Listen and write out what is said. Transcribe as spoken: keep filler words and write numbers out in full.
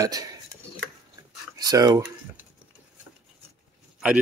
So I just